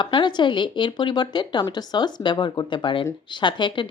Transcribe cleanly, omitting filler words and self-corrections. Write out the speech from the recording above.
আপনারা চাইলে এর পরিবর্তে টমেটো সস ব্যবহার করতে পারেন। সাথে একটা